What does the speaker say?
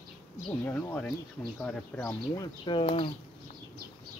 Bun, el nu are nici mâncare prea multă.